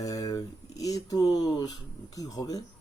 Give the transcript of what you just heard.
এ তো কি হবে?